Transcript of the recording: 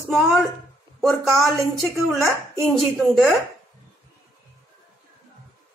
Small ஒரு 1/4 இன்ச்சுக்கு உள்ள இஞ்சி துண்டு.